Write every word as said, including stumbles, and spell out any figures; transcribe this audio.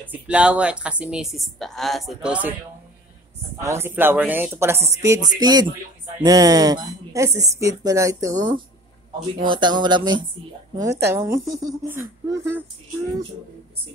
Si Flower at saka si Missus Taas. Ito si... Oh, si Flower. Ngayon, ito pala si Speed. Speed! Na. Eh, si Speed pala ito, oh. Oh, tama mo lang, eh. Oh, tama mo.